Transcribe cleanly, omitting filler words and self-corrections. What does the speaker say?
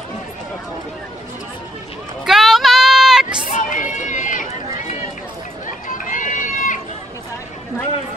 Go, Max!